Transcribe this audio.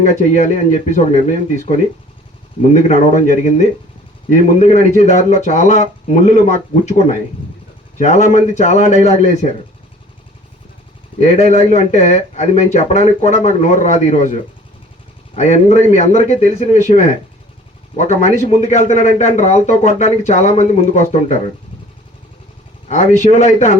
చెయ్యాలి అని చెప్పేసి ఒక నిర్ణయం తీసుకొని ముందుకు నడవడం జరిగింది. ఈ ముందుకు నడిచే దారిలో చాలా ముళ్ళులు మాకు గుచ్చుకున్నాయి. చాలామంది చాలా డైలాగులు వేశారు. ఏ డైలాగులు అంటే అది మేము చెప్పడానికి కూడా మాకు నోరు రాదు ఈరోజు. మీ అందరికీ తెలిసిన విషయమే. ఒక మనిషి ముందుకెళ్తున్నాడంటే ఆయన రాళ్ళతో కొట్టడానికి చాలామంది ముందుకు వస్తుంటారు. ఆ విషయంలో అయితే.